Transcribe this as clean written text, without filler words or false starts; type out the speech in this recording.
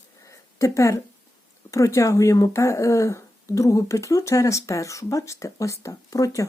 Тепер протягуємо другу петлю через першу. Бачите, ось так. Протягнули.